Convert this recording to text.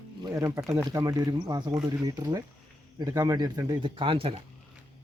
ഉയരം പെട്ടെന്ന് എടുക്കാൻ വേണ്ടി ഒരു മാസം കൊണ്ട് 1 മീറ്ററിൽ എടുക്കാൻ വേണ്ടി എടുത്തിട്ടുണ്ട്. ഇത് കാഞ്ചന.